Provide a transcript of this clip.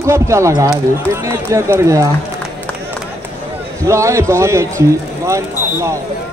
कब्जा लगा लेकिन नेट के अंदर गया। ट्राई बहुत अच्छी। 1 love.